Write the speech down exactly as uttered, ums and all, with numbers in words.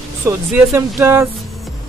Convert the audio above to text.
So জিএসএমটা।